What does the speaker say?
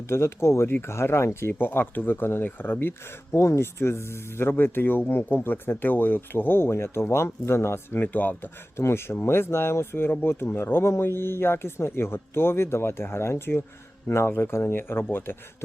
Додатково рік гарантії по акту виконаних робіт, повністю зробити йому комплексне ТО і обслуговування, то вам до нас в Мітуавто. Тому що ми знаємо свою роботу, ми робимо її якісно і готові давати гарантію на виконані роботи.